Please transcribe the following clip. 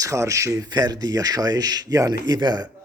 Çıxarışı, fərdi yaşayış, yəni evə.